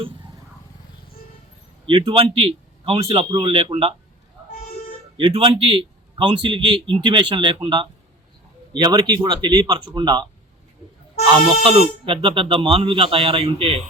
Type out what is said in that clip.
ఎటువంటి council approval లేకుండా, ఎటువంటి కౌన్సిల్కి ఇంటిమేషన్ లేకుండా, ఎవరికి కూడా తెలియపరచకుండా ఆ మొక్కలు పెద్ద పెద్ద మానులుగా తయారై ఉంటే.